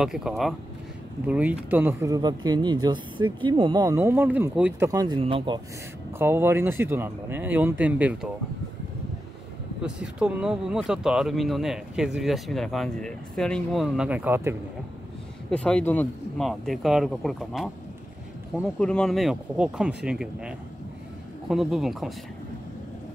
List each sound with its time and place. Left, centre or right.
0.0 s speech: centre; by 5.6 s right
6.1 s speech: centre
9.8 s speech: centre
15.5 s speech: centre